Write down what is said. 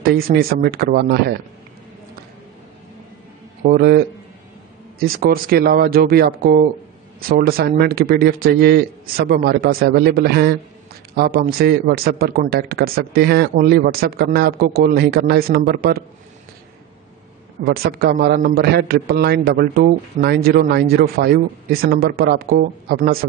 में सबमिट करवाना है। और इस कोर्स के अलावा जो भी आपको सोल्ड असाइनमेंट की PDF चाहिए सब हमारे पास अवेलेबल हैं। आप हमसे व्हाट्सएप पर कांटेक्ट कर सकते हैं। ओनली व्हाट्सएप करना है आपको, कॉल नहीं करना है इस नंबर पर। व्हाट्सएप का हमारा नंबर है 9992290905। इस नंबर पर आपको अपना।